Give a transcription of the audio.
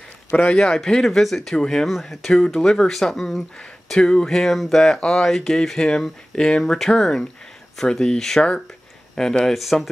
But yeah, I paid a visit to him to deliver something to him that I gave him in return for the Sharp, and it's something.